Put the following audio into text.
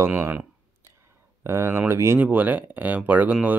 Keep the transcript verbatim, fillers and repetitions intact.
വുന്നതാണ്. നമ്മൾ വീഞ്ഞ് പോലെ പഴകുന്ന.